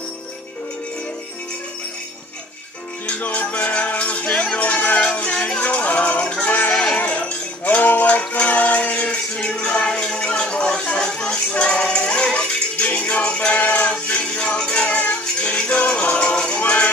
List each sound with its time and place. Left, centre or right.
3.1 s music: left
6.7 s sheep: centre
7.0 s music: left